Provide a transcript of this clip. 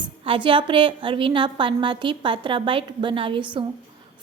આજે આપણે અરવીના પાનમાંથી પાત્રા બાઇટ બનાવીશું.